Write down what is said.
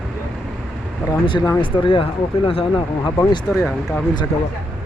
Marami silang istorya. Okay lang sana kung habang istorya, ang kawil sa gawa.